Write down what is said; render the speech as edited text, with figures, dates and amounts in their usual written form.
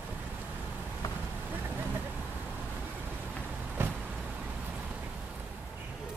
(no speech)